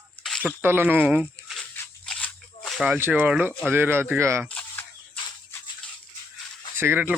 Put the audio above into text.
చుట్టలను కాల్చేవాళ్ళు. అదే రీతిగా సిగరెట్లు.